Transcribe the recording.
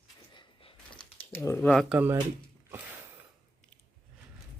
Raqqa மாதிரி.